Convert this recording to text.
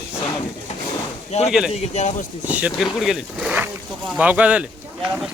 कुठे गेले? 13.35. शेतकरी कुठे गेले? भाव काय झाले?